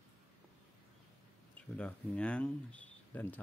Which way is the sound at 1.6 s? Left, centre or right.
Centre.